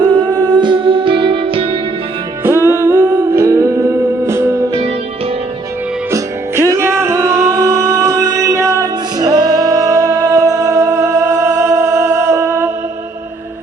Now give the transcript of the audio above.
그냥 울면서.